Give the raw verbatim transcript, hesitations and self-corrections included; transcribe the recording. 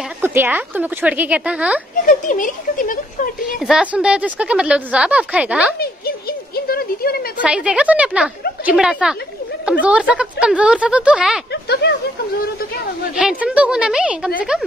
कुतिया तुम्हें को छोड़ के कहता। हाँ क्या गलती है मेरी, क्या गलती? मैं को काट रही है। ज्यादा सुंदर है तो इसका क्या मतलब, तो ज्यादा बाप खाएगा। हाँ इन इन इन दोनों दीदियों ने मेरे को साइज देखा तूने अपना? चिमड़ा सा, कमजोर सा, कमजोर सा तो तू है। तो क्या हो गया, कमजोर हूँ तो क्या हो गया? हैंडसम तो हूँ ना मैं कम से कम।